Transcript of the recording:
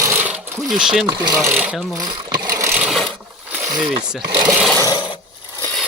Конюшинку навіть, а ну. Дивіться.